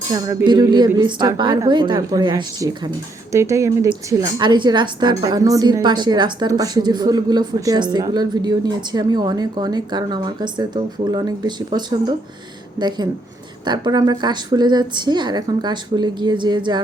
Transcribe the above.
আমরা বিরুলিয়া ব্রিজটা পার হয়ে তারপরে আসছি এখানে। তো এটাই আমি দেখছিলাম। আর এই যে রাস্তার নদীর পাশে, রাস্তার পাশে যে ফুলগুলো ফুটে আসছে, এগুলোর ভিডিও নিয়েছি আমি অনেক অনেক, কারণ আমার কাছে তো ফুল অনেক বেশি পছন্দ। দেখেন, তারপর আমরা কাশফুলে যাচ্ছি। আর এখন কাশফুলে গিয়ে যে যার